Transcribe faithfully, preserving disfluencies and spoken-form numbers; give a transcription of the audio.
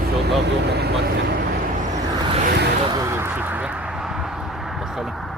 Yollarda olmanın vakti. Böyle böyle bir şekilde. Bakalım.